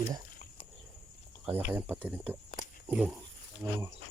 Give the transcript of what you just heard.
Sila. Kaya-kayang pati rin to. Yun. Ano?